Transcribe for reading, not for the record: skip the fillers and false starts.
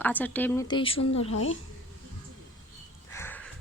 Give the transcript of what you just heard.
আচারটা এমনিতেই সুন্দর হয়।